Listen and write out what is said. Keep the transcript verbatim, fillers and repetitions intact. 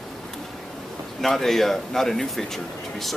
Not a, uh, not a new feature, to be certain.